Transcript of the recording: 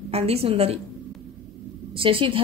అంది సుందరి. శశిధర్.